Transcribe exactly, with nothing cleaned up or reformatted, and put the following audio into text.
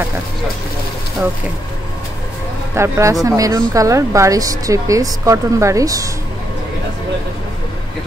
টাকা। ওকে, তারপর আছে maroon colour বারিশ three piece, cotton বারিশ।